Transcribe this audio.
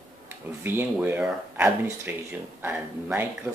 VMware Administration and